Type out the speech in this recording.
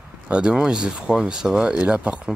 À des moments il faisait froid mais ça va. Et là par contre.